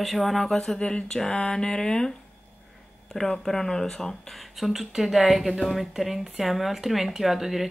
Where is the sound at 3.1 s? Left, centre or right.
Centre.